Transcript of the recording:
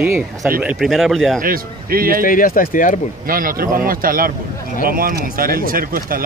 Sí, hasta el primer árbol de allá. Eso. Y usted iría hasta este árbol. No, nosotros vamos hasta el árbol. Vamos a montar el cerco hasta el